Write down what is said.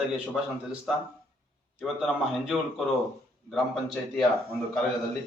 ಶುಭಾಶಯ ತಿಳಿಸ್ತಾ, ಇವತ್ತು ನಮ್ಮ ಹೆಂಜಿ ಹುಲ್ಕೂರು ಗ್ರಾಮ ಪಂಚಾಯಿತಿಯ ಒಂದು ಕಾರ್ಯಾಲಯದಲ್ಲಿ.